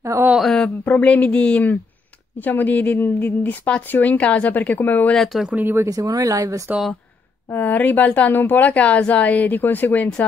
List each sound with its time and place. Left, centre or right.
0.0 s a sound: right
0.4 s a sound: centre
0.8 s speech: centre
5.1 s speech: centre
5.8 s speech: right
7.5 s speech: left